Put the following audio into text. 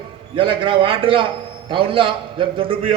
ఇలా వార్డుల టౌన్లో దొడ్డు బియ్యం.